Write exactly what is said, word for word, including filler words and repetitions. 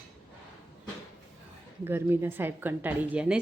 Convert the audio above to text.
ગરમીના સાહેબ કંટાળી ગયા ને.